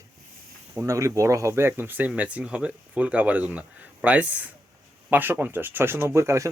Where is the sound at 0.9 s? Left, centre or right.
Right.